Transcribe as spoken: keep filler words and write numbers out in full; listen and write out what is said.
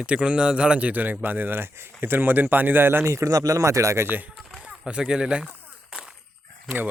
तिकडून झाडांच्या इथून एक बांध येणार आहे. इथून मधून पाणी जायला आणि इकडून आपल्याला माती टाकायची आहे. असं केलेलं आहे. हे बघ.